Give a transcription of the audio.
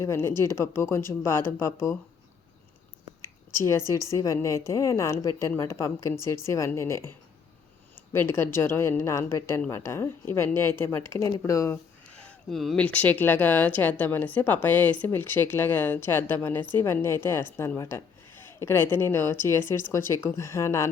ఇవన్నీ జీడిపప్పు, కొంచెం బాదం పప్పు, చియా సీడ్స్ ఇవన్నీ అయితే నానబెట్టాను అనమాట. పంప్కిన్ సీడ్స్ ఇవన్నీ, వెండి ఖర్జూరం ఇవన్నీ నానబెట్టాను అనమాట. ఇవన్నీ అయితే మట్టుకు నేను ఇప్పుడు మిల్క్ షేక్ లాగా చేద్దామనేసి, పపాయ వేసి మిల్క్ షేక్ లాగా చేద్దామనేసి ఇవన్నీ అయితే వేస్తున్నాను అనమాట. ఇక్కడైతే నేను చియా సీడ్స్ కొంచెం ఎక్కువగా.